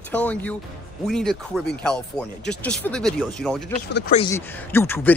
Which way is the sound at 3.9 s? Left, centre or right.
Left.